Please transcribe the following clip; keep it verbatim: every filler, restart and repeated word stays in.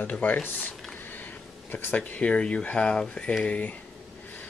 Device. Looks like here you have a